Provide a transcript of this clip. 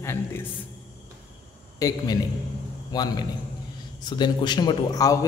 And this. Ek meaning, one meaning. So then question number 2,